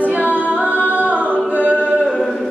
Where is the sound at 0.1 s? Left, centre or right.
Right.